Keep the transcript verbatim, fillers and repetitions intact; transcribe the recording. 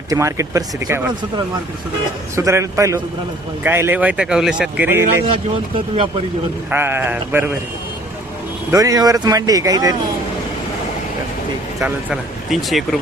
ते मार्केट परिस्थिती काय वाटते? सुधराल मार्केट सुधराल. सुधारायला पाहिलं. सुधरायलाच पाहिजे. काय लय वाईट कावले शेतकरी लय. बळीराजा जिवंत तर व्यापारी जिवंत. हा हा, बरोबर आहे. दोन्हीवरच मंडी आहे काहीतरी. ठीक आहे, चालेल, चला. तीनशे एक रुपये.